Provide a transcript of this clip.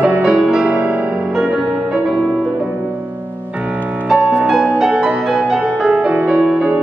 (no speech)